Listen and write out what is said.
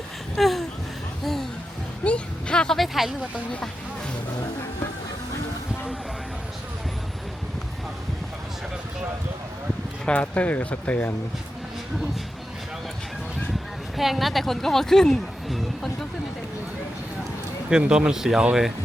นี่พาเขาไปถ่ายรูปตรงนี้ปะ พราเตอร์สแตน แพงนะแต่คนก็มาขึ้น คนก็ขึ้นเต็มเลย ขึ้นตัวมันเสียวเลย